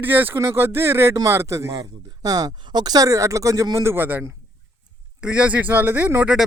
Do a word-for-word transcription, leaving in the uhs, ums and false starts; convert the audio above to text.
చేసుకునే కొద్దీ రేటు మారుతుంది. మారుతుంది. ఆ, ఒకసారి అట్లా కొంచెం ముందుకు పదండి. క్రిజా సీడ్స్ వాళ్ళది నూట.